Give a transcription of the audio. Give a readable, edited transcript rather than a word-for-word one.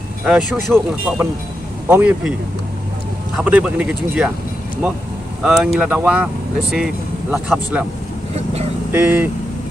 Shuh shuh nga kwah ban ong ïa phi. Haba dei bad kane ka jingjia mo, ngi la dawa lehse la kham slem. Te.